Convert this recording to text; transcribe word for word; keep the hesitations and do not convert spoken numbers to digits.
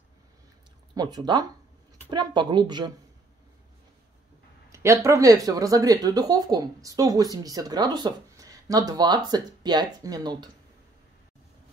Вот сюда, прям поглубже. И отправляю все в разогретую духовку сто восемьдесят градусов на двадцать пять минут.